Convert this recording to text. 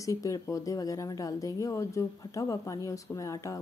इसी पेड़ पौधे वगैरह में डाल देंगे। और जो फटा हुआ पानी है उसको मैं आटा।